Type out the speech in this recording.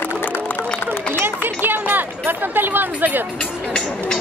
Елена Сергеевна, вас Наталья Ивановна зовет.